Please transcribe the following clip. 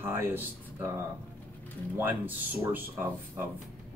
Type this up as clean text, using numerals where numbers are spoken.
Highest one source of